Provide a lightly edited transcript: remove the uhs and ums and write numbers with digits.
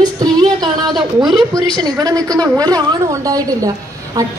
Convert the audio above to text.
സ്ത്രീയെ കാണാതെ ഒരു പുരുഷൻ ഇവിടെ നിൽക്കുന്ന ഒരാണും ഉണ്ടായിട്ടില്ല.